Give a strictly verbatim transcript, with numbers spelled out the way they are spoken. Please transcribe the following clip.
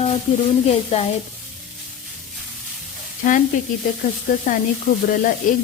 फिरवून घ्यायचं आहे. छानपैकी ते खसखस आणि खोबऱ्याला एक.